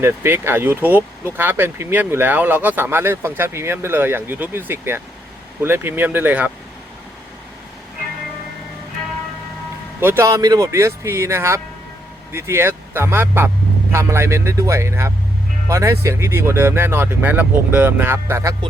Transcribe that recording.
Netflix YouTube ลูกค้าเป็นพรีเมียมอยู่แล้ว เราก็สามารถเล่นฟังก์ชันพรีเมียมได้เลยอย่าง YouTube Music เนี่ย คุณเล่นพรีเมียมได้เลยครับ ตัวจอมีระบบ DSP นะครับ DTS สามารถปรับทำ alignment ได้ด้วยนะครับ เพราะให้เสียงที่ดีกว่าเดิมแน่นอนถึงแม้ลำโพงเดิมนะครับ แต่ถ้าคุณ